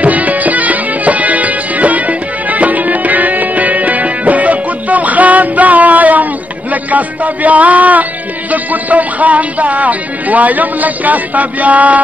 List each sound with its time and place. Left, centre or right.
0.0 s music: right